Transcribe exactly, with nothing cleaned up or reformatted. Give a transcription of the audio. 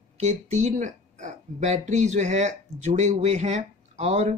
के तीन बैटरी जो है जुड़े हुए हैं और।